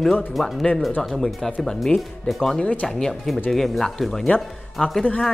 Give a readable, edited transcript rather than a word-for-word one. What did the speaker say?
Nữa thì các bạn nên lựa chọn cho mình cái phiên bản Mỹ để có những cái trải nghiệm khi mà chơi game là tuyệt vời nhất. Cái thứ hai.